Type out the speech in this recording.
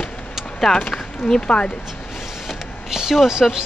Так, не падать. Все, собственно.